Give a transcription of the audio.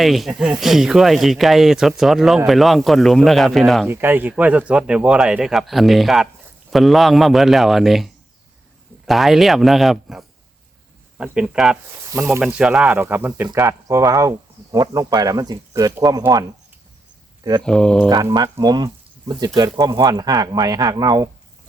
ขี้ควายขี้ไก่สดๆลงไปล่องก้นหลุมนะครับ พี่น้อง ขี้ไก่ขี้กล้วยสดๆเนี่ยบ่ได้เด้ครับ อันนี้ กาด เพิ่นล่องมาเบิดแล้วอันนี้ ตายเรียบนะครับ มันเป็นก๊าซมันบ่เป็นเชื้อราดอกครับ มันเป็นก๊าซเพราะว่าเฮาหดลงไปแล้วมันสิเกิดความร้อน เกิด โอ้ การหมักหมม มันสิเกิดความร้อนหากไหมหากเน่า